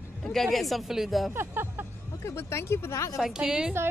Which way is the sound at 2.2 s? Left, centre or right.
Left.